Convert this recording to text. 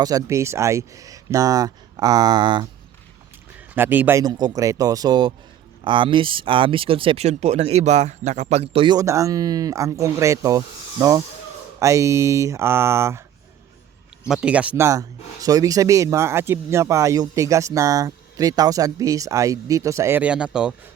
PSI na natibay ng konkreto. So, misconception po ng iba na kapag tuyo na ang konkreto, no, ay matigas na. So ibig sabihin, ma-achieve niya pa yung tigas na 3,000 PSI dito sa area na to.